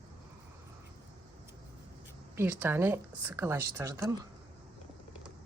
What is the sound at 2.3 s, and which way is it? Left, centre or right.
A woman's voice, centre.